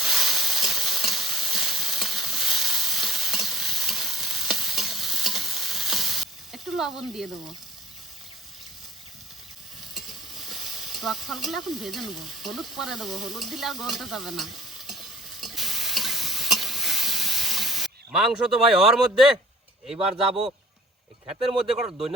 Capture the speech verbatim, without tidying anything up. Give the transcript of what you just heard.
একটু লবণ দিয়ে দেবো। টক ফলগুলো এখন ভেজে নেবো, হলুদ পরে দেবো, হলুদ দিলে আর গলতে যাবে না। মাংস তো ভাই হওয়ার মধ্যে, এইবার যাবো এই ক্ষেতের মধ্যে কটা।